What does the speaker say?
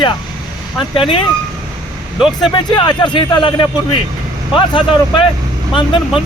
आणि त्यांनी लोकसभेची आचारसंहिता लागण्यापूर्वी 5,000 रुपये मानधन मंजूर.